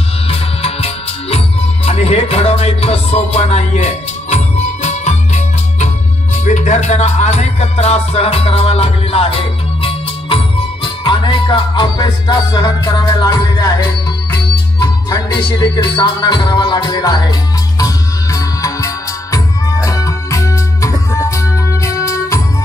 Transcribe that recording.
आणि हे घडवणं इतकं सोपं नाहीये. विद्यार्थ्यांना अनेक त्रास सहन करावा लागलेला आहे, अनेक अपेष्टा सहन कराव्या लागलेल्या आहेत, थंडीशी देखील सामना करावा लागलेला आहे.